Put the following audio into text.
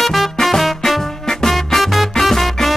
(no speech)